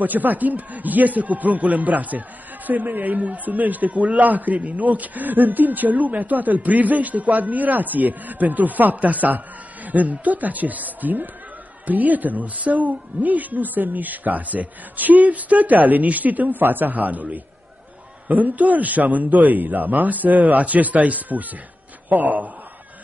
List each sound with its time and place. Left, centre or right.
0.0 s a man's voice: right